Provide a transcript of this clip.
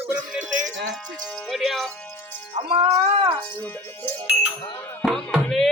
புறம் நில்லு. ஓடியா. அம்மா. மகளே.